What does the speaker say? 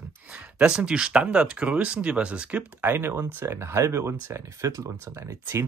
Das sind die Standardgrößen, die was es gibt. Eine Unze, eine halbe Unze, eine Viertelunze und eine Zehntelunze.